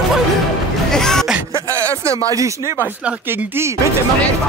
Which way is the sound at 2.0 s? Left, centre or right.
Right.